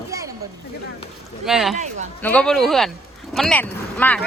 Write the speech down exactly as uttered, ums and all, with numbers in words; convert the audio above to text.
แม่นะหนูก็ไม่รู้เพื่อน มันแน่นมาก.